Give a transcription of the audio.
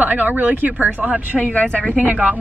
I got a really cute purse. I'll have to show you guys everything I got.